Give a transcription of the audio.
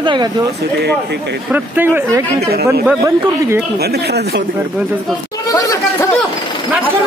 आहे का तो? प्रत्येक वेळ एक मिनिट बंद बंद करू दे की, एक मिनिट. बंद करा, जाऊ दे. बरं, बंदच करतो.